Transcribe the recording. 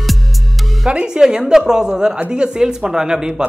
கடைசியா எந்த ப்ராசஸர் அதிக சேல்ஸ் பண்றாங்க அப்படின்னு.